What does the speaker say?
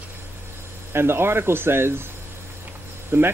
And the article says, the